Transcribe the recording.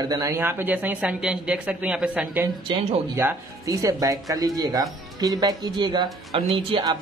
देना। यहाँ पे जैसे ही सेंटेंस देख सकते हो, यहाँ पे सेंटेंस चेंज हो गया, तो इसे बैक कर लीजिएगा, फिर बैक कीजिएगा और नीचे आप।